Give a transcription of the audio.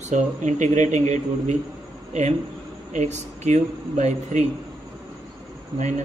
So integrating it would be m x cube by 3 minus.